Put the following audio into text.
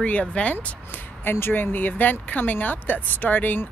Event, and during the event coming up that's starting